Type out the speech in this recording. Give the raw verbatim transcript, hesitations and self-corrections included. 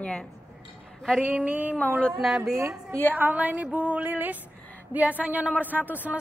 Hari ini Maulud Nabi. Ya Allah, ini Bu Lilis biasanya nomor satu selesai.